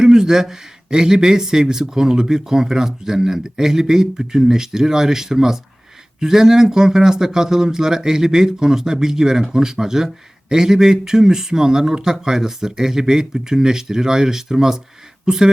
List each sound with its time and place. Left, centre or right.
0.0 s speech: centre